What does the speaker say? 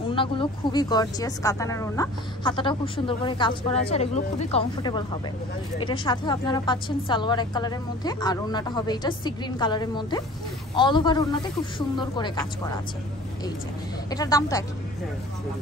ওড়নাগুলো খুবই গর্জিয়াস কাতানের ওড়না, হাতাটাও খুব সুন্দর করে কাজ করা আছে, আর এগুলো খুবই কমফোর্টেবল হবে। এটার সাথে আপনারা পাচ্ছেন সালোয়ার এক কালারের মধ্যে, আর ওড়নাটা হবে এটা সি গ্রিন কালারের মধ্যে। অল ওভার ওড়নাতে খুব সুন্দর করে কাজ করা আছে। এই যে এটার দাম তো একই।